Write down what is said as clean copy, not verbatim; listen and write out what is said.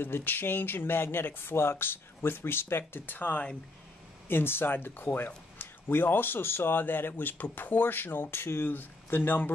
The change in magnetic flux with respect to time inside the coil. We also saw that it was proportional to the number